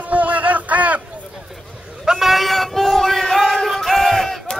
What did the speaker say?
Ammu i ɣa neqqim. Maya ammu i ɣa neqqim.